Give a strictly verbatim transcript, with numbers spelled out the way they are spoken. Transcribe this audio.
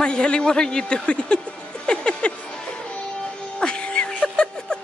Mayeli, what are you doing?